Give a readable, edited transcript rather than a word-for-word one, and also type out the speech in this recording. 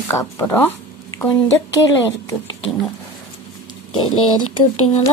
அப்புறம் கொஞ்சம் கீழே இறக்கி விட்டுக்கிங்க. கீழே இறக்கி விட்டீங்களா?